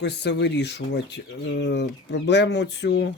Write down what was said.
Це вирішувати проблему цю.